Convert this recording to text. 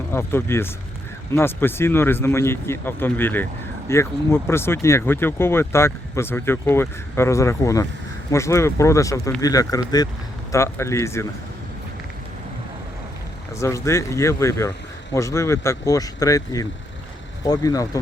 Автобіз. У нас постійно різноманітні автомобілі. Як присутні як готівковий, так і безготівковий розрахунок. Можливий продаж автомобіля, кредит та лізинг. Завжди є вибір. Можливий також трейд-ін. Обмін автомобіля.